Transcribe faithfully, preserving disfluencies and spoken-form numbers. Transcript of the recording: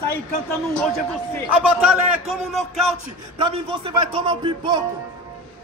Sair cantando hoje é você. A batalha é como um nocaute, pra mim você vai tomar um pipoco.